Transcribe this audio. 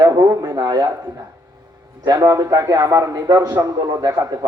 মিন আয়াতিনা, যেন আমি তাকে আমার নিদর্শনগুলো দেখাতে।